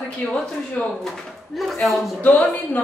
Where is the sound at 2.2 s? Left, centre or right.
Left.